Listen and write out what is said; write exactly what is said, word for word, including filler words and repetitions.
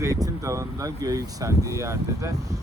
Zeytin Dağı'nda göğe yükseldiği yerde de.